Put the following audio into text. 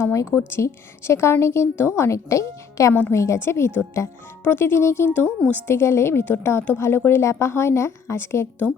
সময় করছি, সে কারণে কিন্তু অনেকটাই কেমন হয়ে গেছে ভিতরটা। প্রতিদিনই কিন্তু মুছতে গেলে ভিতরটা অত ভালো করে লেপা হয় না, আজকে একদম।